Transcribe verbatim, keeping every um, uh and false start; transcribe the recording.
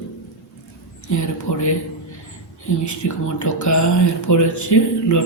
এরপরে মিষ্টি কুমড় ডোকা, এরপরে হচ্ছে।